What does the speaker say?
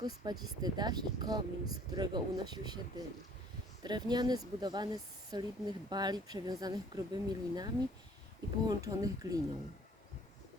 Spadzisty dach i komin, z którego unosił się dym. Drewniany, zbudowany z solidnych bali przewiązanych grubymi linami i połączonych gliną.